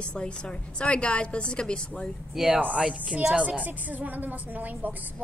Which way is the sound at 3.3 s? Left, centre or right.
Right.